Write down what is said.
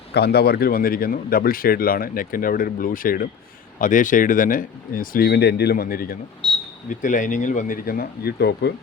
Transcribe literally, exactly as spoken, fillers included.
കാന്ത വർക്കിൽ വന്നിരിക്കുന്നു. ഡബിൾ ഷെയ്ഡിലാണ്. നെക്കിന്റെ അവിടെ ഒരു ബ്ലൂ ഷെയ്ഡും അതേ ഷെയ്ഡ് തന്നെ സ്ലീവിന്റെ എൻഡിലും വന്നിരിക്കുന്നു. വിത്ത് ലൈനിങ്ങിൽ വന്നിരിക്കുന്ന ഈ ടോപ്പ്.